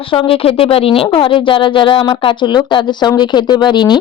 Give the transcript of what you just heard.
সঙ্গে খেতে পারিনি, ঘরে যারা যারা আমার কাছের লোক তাদের সঙ্গে খেতে পারিনি।